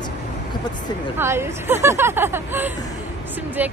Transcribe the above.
Kapat istemiyorum. Hayır. Şimdi.